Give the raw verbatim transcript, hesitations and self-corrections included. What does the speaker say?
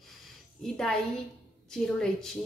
E daí tira o leitinho.